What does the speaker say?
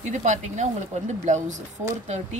இது பார்த்தீங்கன்னா உங்களுக்கு வந்து ப்ளவுஸ் 430.